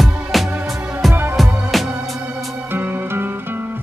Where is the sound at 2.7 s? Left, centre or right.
Right.